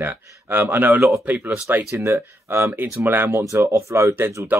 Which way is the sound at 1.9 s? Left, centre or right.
Right.